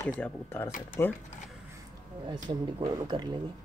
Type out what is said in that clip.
से आप उतार सकते हैं। SMD को ऑन कर लेंगे।